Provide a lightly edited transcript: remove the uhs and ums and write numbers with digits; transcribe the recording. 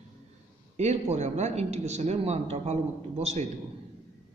এরপরে আমরা ইন্টিগ্রেশনের মানটা ভালো মতো বসাই দেব।